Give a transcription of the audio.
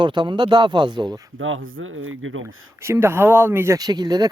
Ortamında daha fazla olur. Daha hızlı gübre olur. Şimdi hava almayacak şekilde de.